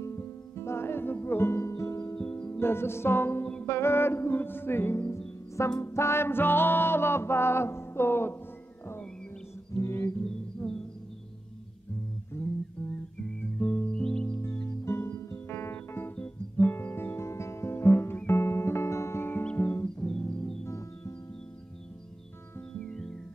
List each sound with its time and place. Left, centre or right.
0.0 s music: left
2.1 s music: left
9.8 s music: left
13.6 s music: centre
14.4 s music: left
20.6 s music: left
22.8 s music: centre